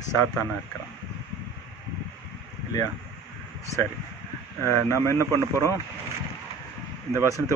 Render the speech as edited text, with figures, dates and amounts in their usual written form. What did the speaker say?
சாத்தானா இருக்கிறான் இல்லையா? சரி, நாம் என்ன பண்ண போகிறோம்? இந்த வசனத்தை.